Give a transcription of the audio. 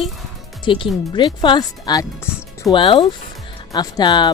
Taking breakfast at 12 after